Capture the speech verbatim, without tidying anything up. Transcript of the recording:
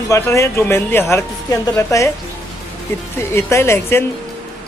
Water है जो mainly हर किसके अंदर रहता है। Ethyl hexane.